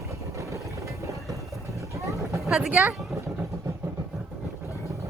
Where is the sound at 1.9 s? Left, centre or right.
Right.